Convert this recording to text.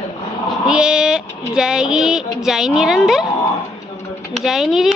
ये जाएगी, जा ही नहीं रहा अंदर, जा ही नहीं रही।